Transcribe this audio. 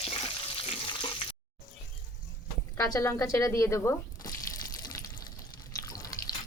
কাঁচা লঙ্কা চেরা দিয়ে দেবো।